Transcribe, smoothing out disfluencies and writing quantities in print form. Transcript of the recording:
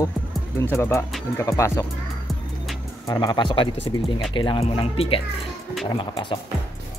Dun sa baba, dun ka papasok. Para makapasok ka dito sa building at kailangan mo ng ticket para makapasok.